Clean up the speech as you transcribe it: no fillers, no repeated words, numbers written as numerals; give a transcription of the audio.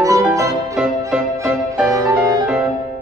(no speech)